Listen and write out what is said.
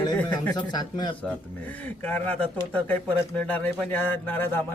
हम सब साथ में. साथ में. कारण आता तो तर काही परत मिळणार नाही, पण या नाराधामा.